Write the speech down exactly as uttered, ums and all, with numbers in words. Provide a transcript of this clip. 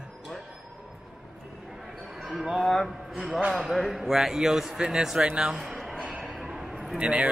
What? We live, we live, baby. We're at E O's Fitness right now in